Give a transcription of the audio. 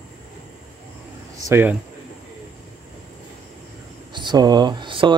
So, yan. So